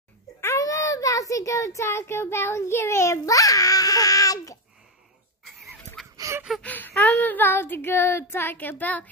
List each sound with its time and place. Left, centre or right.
0.6 s a child's voice: left
5.4 s a sound: centre
6.6 s child singing: left